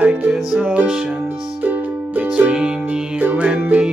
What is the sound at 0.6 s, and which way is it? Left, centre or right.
Music, right.